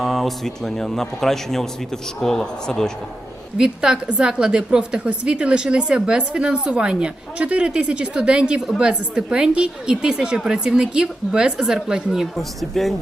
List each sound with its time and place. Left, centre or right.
0.0 s a man's voice: centre
3.6 s a woman's voice: centre